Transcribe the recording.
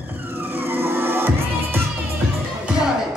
Yahay.